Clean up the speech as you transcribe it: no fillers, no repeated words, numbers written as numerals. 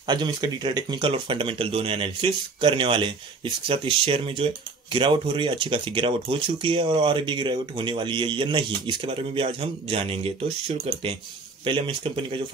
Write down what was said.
आज हम इसका डिटेल टेक्निकल और फंडामेंटल दोनों एनालिसिस करने वाले हैं। इसके साथ इस शेयर में जो है गिरावट हो रही है, अच्छी खासी गिरावट हो चुकी है और भी गिरावट होने वाली है या नहीं, इसके बारे में भी आज हम जानेंगे। तो शुरू करते हैं। पहले हम इस कंपनी का जो